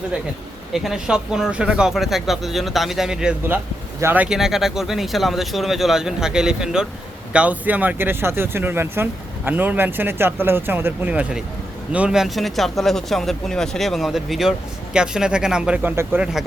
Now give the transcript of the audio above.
দেখেন এখানে সব 1500 টাকা অফারে থাকবে আপনাদের জন্য দামি দামি ড্রেসগুলো। যারা কেনাকাটা করবেন ইনশাল্লাহ আমাদের শোরুমে চলে আসবেন, ঢাকা এলিফেন্ট রোড গাউসিয়া মার্কেটের সাথে হচ্ছে নূর ম্যানশন। আর নূর ম্যানশনের চারতলায় হচ্ছে আমাদের পূর্ণিমা শাড়ি। নূর ম্যানশনের চারতলায় হচ্ছে আমাদের পূর্ণিমা শাড়ি। এবং আমাদের ভিডিওর ক্যাপশনে থাকা নাম্বারে কন্ট্যাক্ট করে ঢাকা।